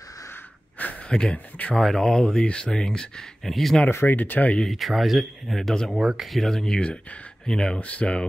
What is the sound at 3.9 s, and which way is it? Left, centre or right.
Speech, left.